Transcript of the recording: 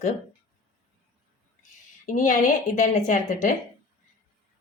ഇനി ഞാൻ ഇതെണ്ണ ചേർത്തിട്ട്.